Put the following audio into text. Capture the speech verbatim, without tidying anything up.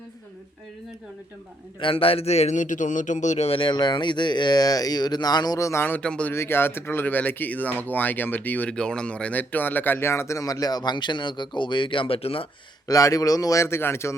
എഴുന്നൂറ്റി തൊണ്ണൂറ്റൊമ്പത്. രണ്ടായിരത്തി എഴുന്നൂറ്റി തൊണ്ണൂറ്റൊമ്പത് രൂപ വിലയുള്ളതാണ് ഇത്. ഏഹ്, ഈ ഒരു നാനൂറ് നാനൂറ്റമ്പത് രൂപയ്ക്ക് അകത്തിട്ടുള്ളൊരു വിലയ്ക്ക് ഇത് നമുക്ക് വാങ്ങിക്കാൻ പറ്റും. ഈ ഒരു ഗൗൺ എന്ന് പറയുന്നത് ഏറ്റവും നല്ല കല്യാണത്തിനും നല്ല ഫംഗ്ഷനുകൾക്കൊക്കെ ഉപയോഗിക്കാൻ പറ്റുന്ന നല്ല അടിപൊളി. ഒന്ന് ഉയർത്തി കാണിച്ചു.